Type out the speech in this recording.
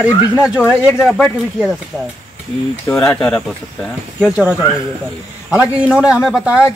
ये बिजनेस जो है एक जगह बैठ के भी किया जा सकता है, चौराहा चौराहा हो सकता है, केवल चौराहा चौराहा होता है। हालांकि इन्होंने हमें बताया।